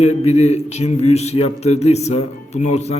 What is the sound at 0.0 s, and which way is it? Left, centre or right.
A man's voice, left.